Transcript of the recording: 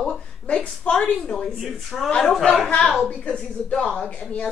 makes farting noises. I don't know how, because he's a dog and he has